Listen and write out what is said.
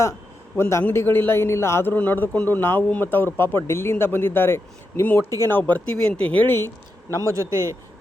ಒಂದು ಅಂಗಡಿಗಳಿಲ್ಲ, ಏನಿಲ್ಲ. ಆದರೂ ನಡೆದುಕೊಂಡು ನಾವು ಮತ್ತು ಅವರು ಪಾಪ ಡೆಲ್ಲಿಯಿಂದ ಬಂದಿದ್ದಾರೆ, ನಿಮ್ಮ ಒಟ್ಟಿಗೆ ನಾವು ಬರ್ತೀವಿ ಅಂತ ಹೇಳಿ ನಮ್ಮ ಜೊತೆ.